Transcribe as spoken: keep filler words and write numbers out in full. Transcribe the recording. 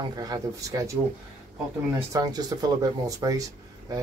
Ahead of schedule. Pop them in this tank just to fill a bit more space.